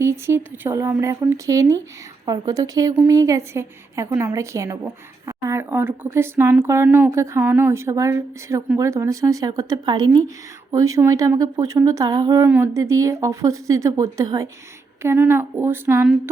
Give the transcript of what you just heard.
দিয়েছি। তো চলো আমরা এখন খেয়ে নিই। অর্ক তো খেয়ে ঘুমিয়ে গেছে, এখন আমরা খেয়ে নেবো। আর অর্ককে স্নান করানো, ওকে খাওয়ানো, ওইসব আর সেরকম করে তোমাদের সঙ্গে শেয়ার করতে পারিনি। ওই সময়টা আমাকে প্রচণ্ড তাড়াহুড়োর মধ্যে দিয়ে অপ্রস্তুতিতে পড়তে হয়, কেননা ও স্নান।